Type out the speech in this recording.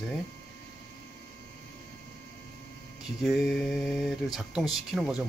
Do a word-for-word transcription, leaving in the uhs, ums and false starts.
기계를 작동시키는 거죠.